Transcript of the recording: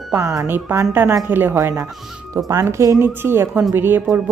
পান। এই পানটা না খেলে হয় না, তো পান খেয়ে নিচ্ছি। এখন বেরিয়ে পড়ব।